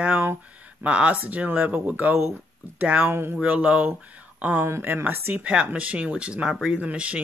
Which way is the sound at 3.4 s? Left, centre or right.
Centre.